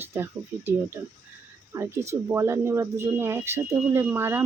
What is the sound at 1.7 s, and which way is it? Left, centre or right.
Speech, centre.